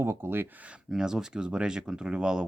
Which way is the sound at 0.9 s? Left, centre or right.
Centre.